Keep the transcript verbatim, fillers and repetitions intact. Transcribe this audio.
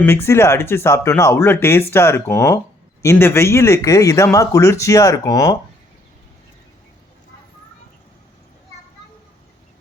மிக்சியில் அடித்து சாப்பிட்டோன்னா அவ்வளோ டேஸ்ட்டாக இருக்கும். இந்த வெயிலுக்கு இதமாக குளிர்ச்சியாக இருக்கும்.